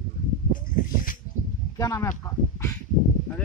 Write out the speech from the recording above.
क्या नाम है आपका?